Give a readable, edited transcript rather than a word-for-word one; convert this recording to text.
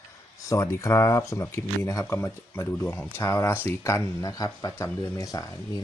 สวัสดีครับสำหรับคลิปนี้นะครับก็มาดูดวงของชาวราศีกันย์นะครับ ประจำเดือนเมษายนนี้